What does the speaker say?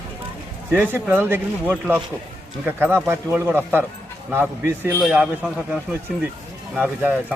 చేసి ప్రజల దగ్గర నుంచి ఓట్లు లాక్కు. ఇంకా కథా పార్టీ వాళ్ళు కూడా వస్తారు. నాకు బీసీలో 50 సంవత్సరాల పెన్షన్ వచ్చింది, నాకు.